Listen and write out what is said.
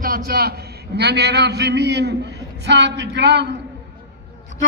تنگچا ن٘ا ن٘یرانگ رِمی اِن، ژھا دی گرانگ۔